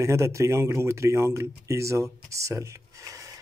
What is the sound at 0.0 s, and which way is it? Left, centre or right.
Speech, right.